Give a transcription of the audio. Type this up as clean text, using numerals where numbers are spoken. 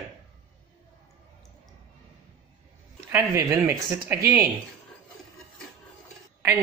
And we will mix it again. And